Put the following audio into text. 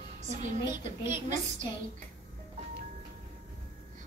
If we make a big mistake.